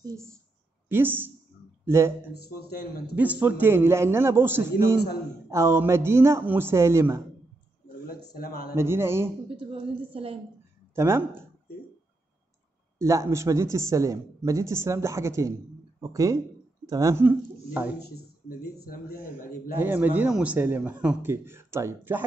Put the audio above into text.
Peace. Peace؟ لا. Peaceful تاني، ما انت Peaceful تاني، لأن أنا بوصف مدينة مين؟ مسالمة. أو مدينة مسالمه. بقول لك السلام على مدينة إيه؟ ممكن تبقى مدينة السلام. تمام؟ لا، مش مدينة السلام، مدينة السلام ده حاجة تاني. Okay، تمام. طيب. مش مدينة السلام دي هيبقى جايب لها اسمها. هي مدينة مسالمه. Okay، طيب في حاجة.